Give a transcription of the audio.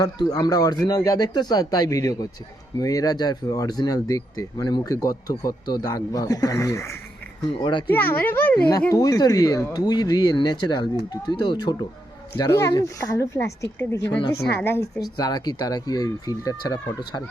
ধর তুই, আমরা অরিজিনাল যা দেখতে তাই ভিডিও করছি। মেয়েরা যা অরিজিনাল দেখতে, মানে মুখে গর্ত ফর্ত দাগ বাগ নিয়ে, ওরা কি তুই আমারে বললি? না, তুই তো রিয়েল, তুই real natural beauty, তুই তো ছোট। যারা ওই যে আমি কালো প্লাস্টিকটা দেখে ভাবছি শোন না, শোন না। সাদা হয়েছে। তারা কি ওই ফিল্টার ছাড়া ফটো ছাড়ে?